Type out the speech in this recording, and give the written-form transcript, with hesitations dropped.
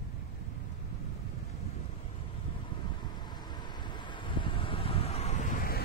(no speech)